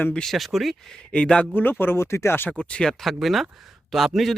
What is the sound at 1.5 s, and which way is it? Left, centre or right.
Speech, left.